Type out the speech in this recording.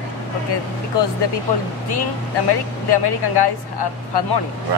Porque because the people think the American guys have money.